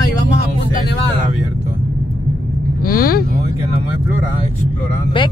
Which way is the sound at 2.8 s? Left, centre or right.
Left.